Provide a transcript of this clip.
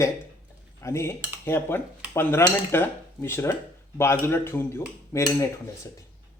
आणि हे आपण 15 मिनटं मिश्रण बाजूला ठेवून देऊ मॅरिनेट होण्यासाठी.